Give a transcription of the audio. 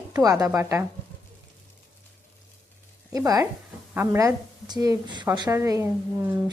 একটু আদা বাটা। এবার আমরা যে শশার